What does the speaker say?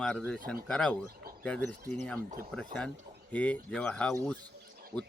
मार्गदर्शन करावं. त्या दृष्टीने आमचे प्रशांत हे जेव्हा हा ऊस.